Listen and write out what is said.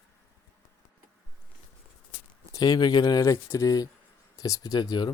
Teybe gelen elektriği tespit ediyorum.